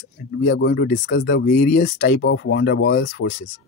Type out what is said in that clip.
We are going to discuss the various type of van der Waals forces.